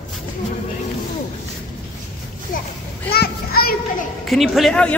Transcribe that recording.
Let's open it. Can you pull it out?